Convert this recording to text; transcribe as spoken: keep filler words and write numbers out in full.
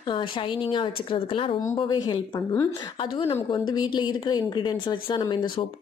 ஷைனிங்காக வச்சுக்கிறதுக்கெல்லாம் ரொம்பவே ஹெல்ப் பண்ணும். அதுவும் நமக்கு வந்து வீட்டில் இருக்கிற இன்க்ரீடியன்ஸ் வச்சு தான் நம்ம இந்த சோப்.